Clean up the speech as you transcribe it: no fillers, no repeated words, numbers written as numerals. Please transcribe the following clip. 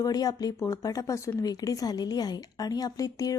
वडी आपली पोळपाटापासून वेगळी झालेली आहे आणि आपली तीळ.